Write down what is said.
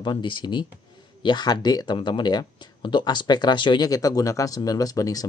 Di sini ya, HD teman-teman ya. Untuk aspek rasionya kita gunakan 19:9.